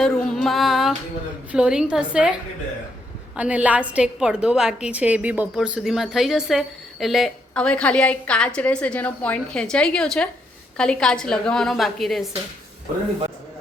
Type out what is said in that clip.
રૂમમાં ફ્લોરિંગ થશે અને લાસ્ટ એક પડદો બાકી છે, એ બી બપોર સુધીમાં થઈ જશે. એટલે હવે ખાલી આ એક કાચ રહેશે, જેનો પોઈન્ટ ખેંચાઈ ગયો છે, ખાલી કાચ લગાવવાનો બાકી રહેશે.